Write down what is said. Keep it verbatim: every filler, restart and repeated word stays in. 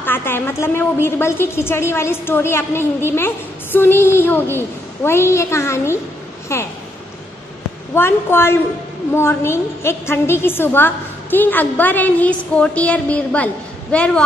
पकाता है। मतलब मैं वो बीरबल की खिचड़ी वाली स्टोरी आपने हिंदी में सुनी ही होगी, वही ये कहानी है। One cold morning, एक ठंडी की सुबह, King Akbar and his courtier Birbal were.